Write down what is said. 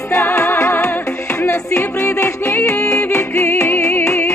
На всі прийдешні віки.